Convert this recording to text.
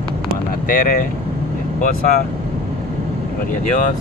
Hermana Tere, mi esposa. Gloria a Dios.